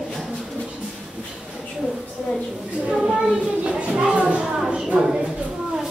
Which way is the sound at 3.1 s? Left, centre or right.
Right.